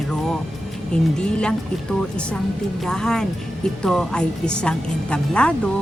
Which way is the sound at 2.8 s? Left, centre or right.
Centre.